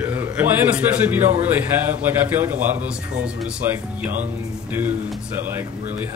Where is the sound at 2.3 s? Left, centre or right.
Centre.